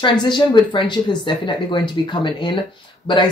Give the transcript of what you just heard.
Transition with friendship is definitely going to be coming in, but I